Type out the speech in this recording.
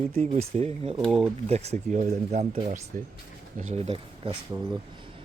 কইছে, ও দেখছে কীভাবে জানি জানতে পারছে আসলে এটা কাজ করবো।